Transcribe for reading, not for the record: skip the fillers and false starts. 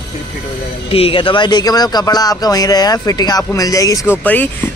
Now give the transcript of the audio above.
फिर फिट हो जाएगा। ठीक है, तो भाई देखिए मतलब कपड़ा आपका वहीं रहेगा, फिटिंग आपको मिल जाएगी इसके ऊपर ही।